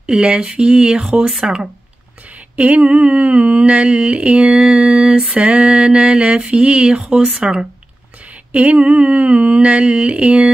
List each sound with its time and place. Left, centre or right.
0.0 s speech: centre
2.5 s mantra: right
8.5 s mantra: right